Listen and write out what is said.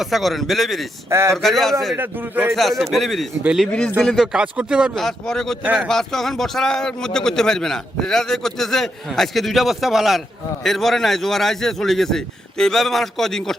ব্যবস্থা করেন, বেলে ব্রিজ সরকারি আছে, যেভাবে এটা দ্রুত রোডসে আছে বেলি ব্রিজ। বেলি ব্রিজ দিলে তো কাজ করতে পারবে। কাজ পরে করতে পারবে, ফার্স্ট তো এখন বর্ষার মধ্যে করতে পারবে না। যেটা যে করতেছে আজকে দুইটা বস্তা ভালার, এরপরে নাই জোয়ার আইছে চলে গেছে। তো এইভাবে মানুষ কদিন কষ্ট।